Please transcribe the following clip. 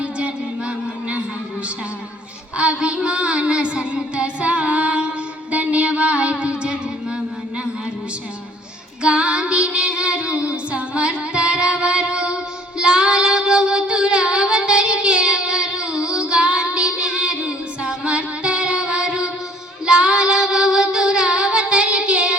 ಜನ್ಮ ಮನ ಹರುಷ, ಅಭಿಮಾನ ಸಂತಸ, ಧನ್ಯವಾಯಿತು ಜನ್ಮ ಮನ ಹರುಷ. ಗಾಂಧಿ ನೆಹರು ಸಮರ್ಥರವರು, ಲಾಲ ಬಹದ್ದೂರ ಅವತರಿಕೆಯವರು. ಗಾಂಧಿ ನೆಹರು ಸಮರ್ಥರವರು, ಲಾಲ ಬಹದ್ದೂರ ಅವತರಿಕೆ.